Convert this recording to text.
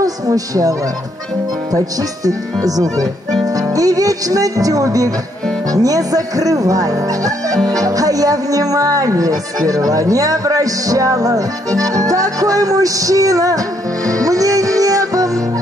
Смущало, почистит зубы и вечно тюбик не закрывает. А я внимания сперва не обращала. Такой мужчина мне небом.